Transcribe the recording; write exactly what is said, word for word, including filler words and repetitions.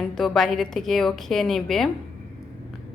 তো বাইরে থেকে ও খেয়ে নেবে।